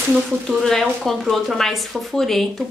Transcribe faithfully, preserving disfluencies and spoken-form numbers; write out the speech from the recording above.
No futuro, né, eu compro outro mais fofurento.